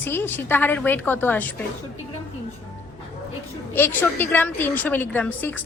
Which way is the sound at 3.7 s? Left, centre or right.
Centre.